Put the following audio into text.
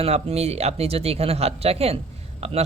আপনি যদি এখানে হাত রাখেন, আপনার।